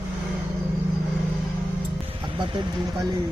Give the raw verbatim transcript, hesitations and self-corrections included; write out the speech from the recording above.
Akbarpet Bhumpally.